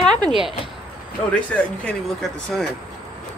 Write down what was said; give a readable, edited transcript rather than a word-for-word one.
Happened yet? No, they said you can't even look at the sun.